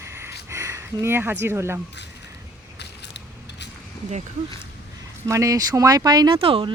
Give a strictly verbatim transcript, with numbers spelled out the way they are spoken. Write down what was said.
নিয়ে হাজির হলাম। দেখো, মানে সময় পাই না তো।